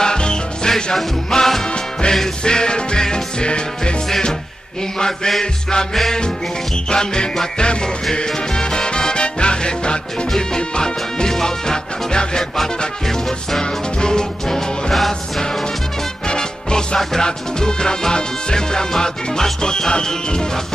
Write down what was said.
Seja no mar, vencer, vencer, vencer. Uma vez Flamengo, Flamengo até morrer. Me arregata, ele me mata, me maltrata, me arrebata, que emoção do coração. Consagrado no gramado, sempre amado, mas cotado no